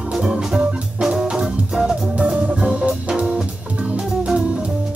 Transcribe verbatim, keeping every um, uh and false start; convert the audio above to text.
(no speech)